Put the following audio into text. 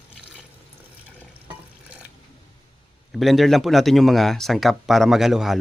I-blender lang po natin yung mga sangkap para maghalo-halo.